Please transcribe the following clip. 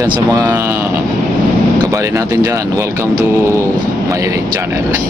Yan sa mga kabady natin dyan, welcome to my channel.